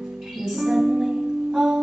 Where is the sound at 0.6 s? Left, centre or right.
Centre.